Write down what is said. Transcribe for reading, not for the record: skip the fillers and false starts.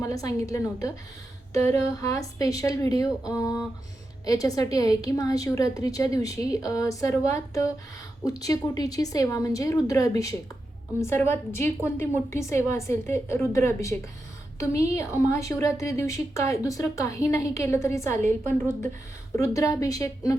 तुम्हाला सांगितलं नव्हतं. तर हा स्पेशल व्हिडिओ याच्यासाठी आहे की महाशिवरात्रीच्या दिवशी सर्वात उच्चकोटीची सेवा म्हणजे रुद्राभिषेक. सर्वात जी कोणती मोठी सेवा असेल ते रुद्राभिषेक. तुम्ही महाशिवरात्री दिवशी काय दुसरं काही नाही केलं तरी चालेल, पण रुद्राभिषेक.